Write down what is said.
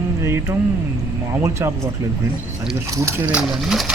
వేయటం మామూలు చేప కొట్టలేదు ఫ్రెండ్స్, సరిగా షూట్ చేయలేదు కానీ.